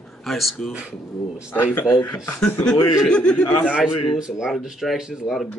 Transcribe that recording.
High school. Ooh, stay focused. I swear. High school, it's a lot of distractions, a lot of